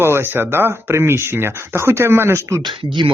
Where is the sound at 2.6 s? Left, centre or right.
Right.